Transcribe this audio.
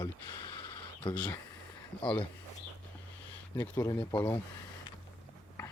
Także, ale niektóre nie palą.